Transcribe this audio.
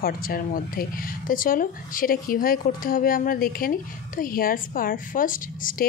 খরচার মধ্যে। তো চলো সেটা কীভাবে করতে হবে আমরা দেখে নিই। তো hair spare first step.